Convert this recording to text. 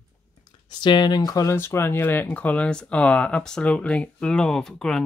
Staining colours, granulating colours. Oh, I absolutely love